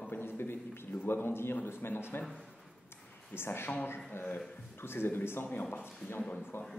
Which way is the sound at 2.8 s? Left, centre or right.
Left.